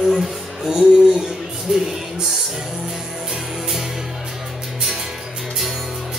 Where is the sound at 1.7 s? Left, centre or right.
Centre.